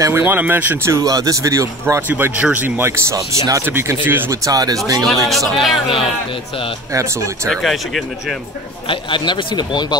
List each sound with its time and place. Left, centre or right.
0.1 s speech: right
0.8 s a man's voice: right
2.0 s speech: right
4.3 s speech: right
5.0 s speech: centre
6.9 s a man's voice: right
7.4 s speech: centre
9.2 s speech: left